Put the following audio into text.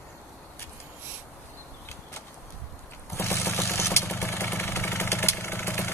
(no speech)